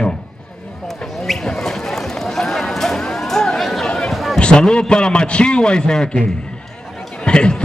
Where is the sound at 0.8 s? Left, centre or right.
Centre.